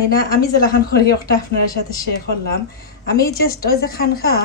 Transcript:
না, আমি যেলাখান করি ওটা আপনার সাথে শেয়ার করলাম। আমি জাস্ট ওই যে খানখা।